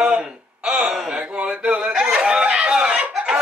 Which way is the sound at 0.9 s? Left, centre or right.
Centre.